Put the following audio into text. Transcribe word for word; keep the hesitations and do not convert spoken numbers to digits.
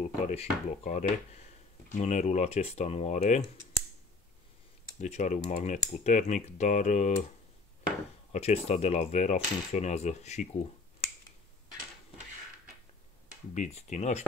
Care și blocare. Mânerul acesta nu are, deci are un magnet puternic, dar uh, acesta de la Wera funcționează și cu biți din ăștia.